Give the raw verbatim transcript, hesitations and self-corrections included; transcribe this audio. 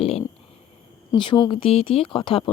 ঝোঁক দিয়ে দিয়ে কথা।